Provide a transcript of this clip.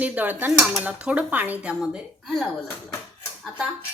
दळताना मला थोडं पाणी त्यामध्ये घालावं लागलं. आता.